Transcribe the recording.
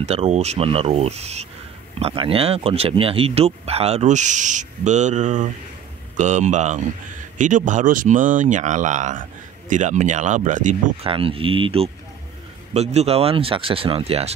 Terus menerus. Makanya konsepnya hidup harus berkembang. Hidup harus menyala. Tidak menyala berarti bukan hidup. Begitu kawan, sukses senantiasa.